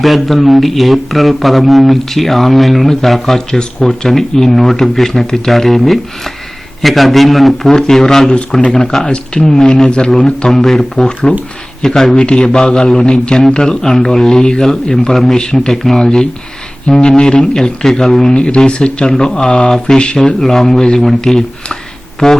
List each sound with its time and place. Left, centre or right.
0.0 s a man's voice: centre